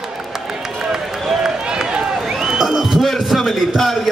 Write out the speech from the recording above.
A la fuerza militar y